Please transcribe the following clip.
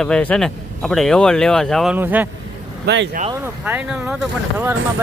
ભાઈ છે ને આપણે એવોર્ડ લેવા જવાનું છે. ભાઈ જવાનું ફાઇનલ નહોતું, પણ સવારમાં.